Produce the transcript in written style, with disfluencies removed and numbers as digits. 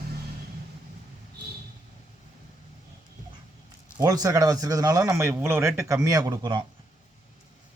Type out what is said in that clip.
Wholesale கடை வச்சுருக்கிறதுனால நம்ம இவ்வளோ ரேட்டு கம்மியாக கொடுக்குறோம்.